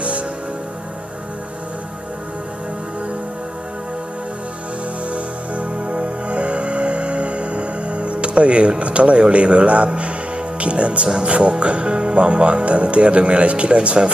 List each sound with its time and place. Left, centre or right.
5.1 s music: right
10.6 s speech: right